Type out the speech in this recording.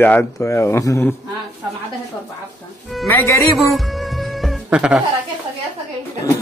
जान तो है वो। हाँ, कमा दे है तोर बाप का। मैं गरीब हूँ।